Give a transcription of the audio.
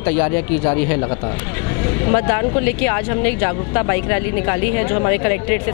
तैयारियां की जा रही है लगातार? मतदान को लेकर आज हमने एक जागरूकता बाइक रैली निकाली है जो हमारे कलेक्ट्रेट से।